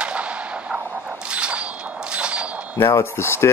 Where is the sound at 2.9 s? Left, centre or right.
Left.